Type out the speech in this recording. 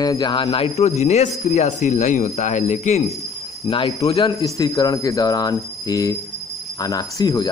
हैं जहां नाइट्रोजिनेस क्रियाशील नहीं होता है, लेकिन नाइट्रोजन स्थिरीकरण के दौरान ये अनाक्सी हो जाता।